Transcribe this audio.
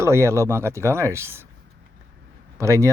Hello, hello, mga katikangers. Para inyo.